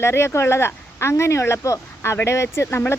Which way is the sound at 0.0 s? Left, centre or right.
Left.